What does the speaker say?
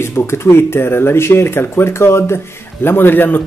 Facebook, Twitter, la ricerca, il QR code, la modalità notturna.